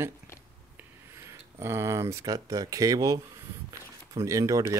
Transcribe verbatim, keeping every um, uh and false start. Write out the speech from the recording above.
Um, it's got the cable from the indoor to the